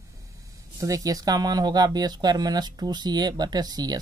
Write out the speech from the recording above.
तो देखिए इसका मान होगा b square minus 2ca बटे cs।